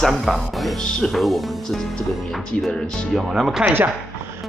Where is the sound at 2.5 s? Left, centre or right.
Centre.